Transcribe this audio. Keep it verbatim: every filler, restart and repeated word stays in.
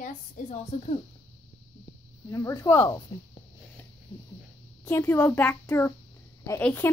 S is also poop. Number twelve. Campylobacter, a.